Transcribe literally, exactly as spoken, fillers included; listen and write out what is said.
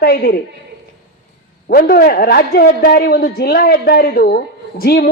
ಇದ್ದೀರಿ. ಒಂದು ರಾಜ್ಯ ಹೆದ್ದಾರಿ, ಒಂದು ಜಿಲ್ಲಾ ಹೆದ್ದಾರಿದು ಜಿ.